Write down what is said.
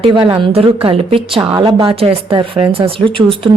వాళ్ళందరూ కలిపి చాలా బాగా చేస్తారు ఫ్రెండ్స్. అసలు చూస్తున్నారు.